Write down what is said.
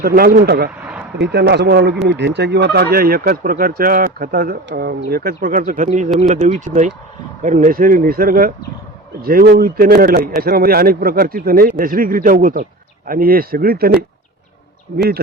तर नांगरून टाका. तर मी त्यांना असं म्हणालो की मी ढेंचा किंवा ताक या एकाच प्रकारच्या खताचं, एकाच प्रकारचं खत मी जमिनीला देऊ इच्छित नाही, कारण नैसर्गिक निसर्ग जैवविविधतेने नटला आहे. या शहरामध्ये अनेक प्रकारची तणे नैसर्गिकरित्या उगवतात आणि हे सगळी तणे मी.